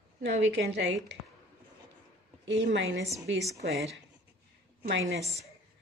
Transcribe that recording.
Now we can write a minus b square minus.